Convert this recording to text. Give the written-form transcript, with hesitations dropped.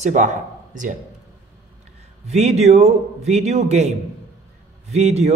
سباحة. زين، video game، video.